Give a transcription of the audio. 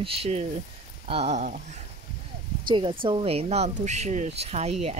是这个周围呢都是茶园。